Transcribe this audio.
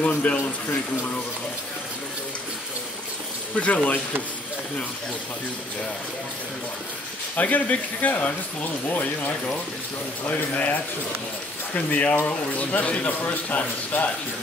One balance crank and one overhaul. Which I like because, you know, a little tough. Yeah. I get a big kick out of it. I'm just a little boy, you know, I go light a match and spend the hour oiling. Especially the first time it starts. You